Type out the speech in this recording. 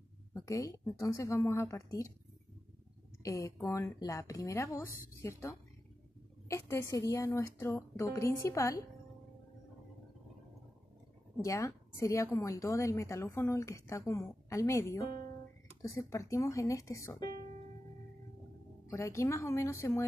¿Ok? Entonces vamos a partir con la primera voz, ¿cierto? Este sería nuestro do principal, ya sería como el do del metalófono, el que está como al medio. Entonces partimos en este sol. Por aquí más o menos se mueve.